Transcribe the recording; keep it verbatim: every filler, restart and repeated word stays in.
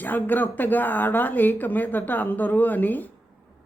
జాగ్రత్తగా ఆడాలి ఇక మీదట అందరూ అని.